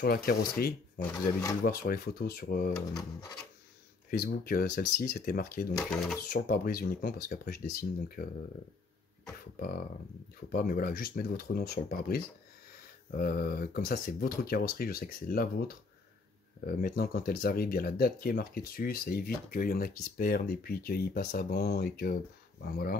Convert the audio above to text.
Sur la carrosserie, vous avez dû le voir sur les photos sur Facebook, celle-ci, c'était marqué donc sur le pare-brise uniquement, parce qu'après je dessine, donc il faut pas, mais voilà, juste mettre votre nom sur le pare-brise. Comme ça, c'est votre carrosserie, je sais que c'est la vôtre. Maintenant, quand elles arrivent, il y a la date qui est marquée dessus, ça évite qu'il y en a qui se perdent et puis qu'ils passent avant et que, ben voilà.